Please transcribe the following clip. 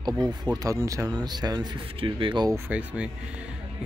Above 4700 750 रुपये का of है इसमें।